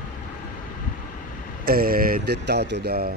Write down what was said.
È dettato da